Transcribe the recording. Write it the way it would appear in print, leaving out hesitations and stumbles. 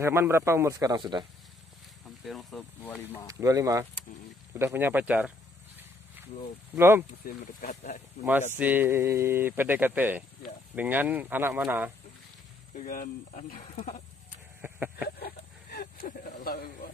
Herman berapa umur sekarang sudah? Hampir masuk 25. 25? Sudah punya pacar? Belum. Belum? Masih mendekat. Masih PDKT? Ya. Dengan anak mana? Dengan anak.